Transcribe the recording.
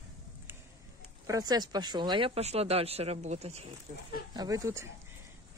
Процесс пошел, а я пошла дальше работать. А вы тут.